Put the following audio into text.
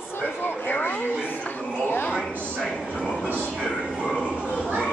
That will carry you into the moldering sanctum of the spirit world.